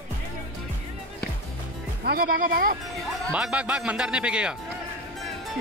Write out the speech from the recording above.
भागो भागो भागो, भाग भाग भाग, मंदार नहीं फेंकेगा।